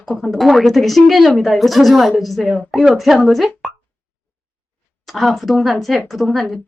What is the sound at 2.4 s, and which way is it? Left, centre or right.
Speech, left.